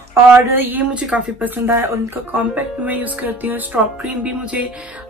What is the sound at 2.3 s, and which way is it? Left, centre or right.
Speech, right.